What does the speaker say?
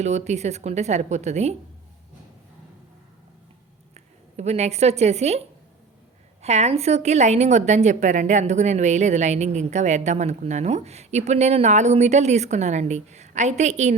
లోతు తీసేసుకుంటే సరిపోతుంది. ఇప్పుడు నెక్స్ట్ వచ్చేసి హ్యాండ్స్కి లైనింగ్ వద్దని చెప్పారండి, అందుకు నేను వేయలేదు లైనింగ్, ఇంకా వేద్దాం అనుకున్నాను. ఇప్పుడు నేను 4 మీటర్లు తీసుకున్నానండి. అయితే ఈ